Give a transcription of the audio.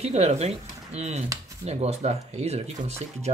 Aqui, galera, vem um negócio da Razer aqui, que eu não sei que diabo.